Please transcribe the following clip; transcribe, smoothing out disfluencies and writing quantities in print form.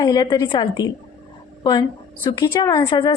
राहिल्या तरी चालतील, पण चुकीच्या माणसाचा.